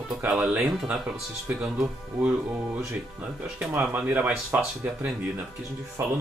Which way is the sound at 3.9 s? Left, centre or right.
Right.